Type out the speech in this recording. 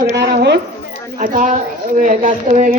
बघणार आहोत. आता जास्त वेळ.